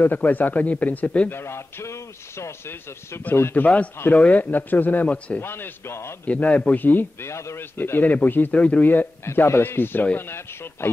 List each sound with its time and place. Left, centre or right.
0.0 s a man's voice: left
1.3 s a man's voice: left; by 5.4 s centre
5.4 s a man's voice: left
6.2 s a man's voice: centre